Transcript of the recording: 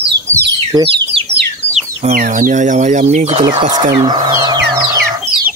Okey. Ha, ni ayam-ayam ni kita lepaskan.